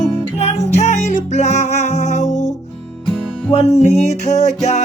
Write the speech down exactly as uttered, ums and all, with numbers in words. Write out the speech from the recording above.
นั้นใช่หรือเปล่า วันนี้เธอจะ